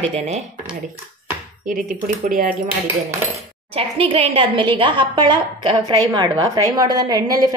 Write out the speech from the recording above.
ಮಾಡಿದ್ದೇನೆ ನೋಡಿ, ಈ ರೀತಿ ಪುಡಿ ಪುಡಿಯಾಗಿ ಮಾಡಿದ್ದೇನೆ. ಚಟ್ನಿ ಗ್ರೈಂಡ್ ಆದಮೇಲೆ ಈಗ ಹಪ್ಪಳ ಫ್ರೈ ಮಾಡುವ. ಫ್ರೈ ಮಾಡೋದಂದ್ರೆ ಎಣ್ಣೆಯಲ್ಲಿ.